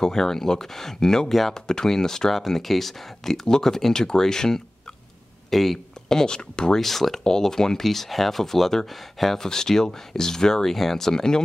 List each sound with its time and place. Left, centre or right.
0.0 s speech: centre
3.4 s speech: centre
5.5 s speech: centre
6.0 s speech: centre
6.8 s speech: centre